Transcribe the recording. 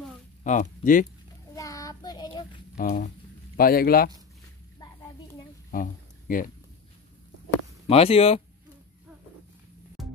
Oh, ji? Oh. Pat jak sikula? Bak Babik nyan. Oh, gét. Makasih, yo.